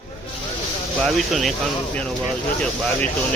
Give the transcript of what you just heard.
2291 રૂપિયાનો ભાવ છે. 2200.